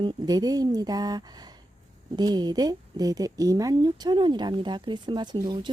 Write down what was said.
4대입니다. 4대, 4대 26,000원이랍니다. 크리스마스 노즈.